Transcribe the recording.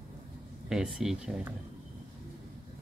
AC เฉยเลย